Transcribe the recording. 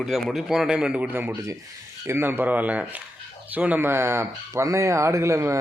குட்டி தான் போட்டுச்சு. போன டைம் 2 குட்டி தான் போட்டுச்சு. இருந்தாலும் பரவாயில்லைங்க. ஸோ நம்ம பண்ணைய ஆடுகளை.